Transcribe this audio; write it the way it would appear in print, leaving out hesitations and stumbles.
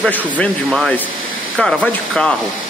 Estiver chovendo demais, cara, vai de carro.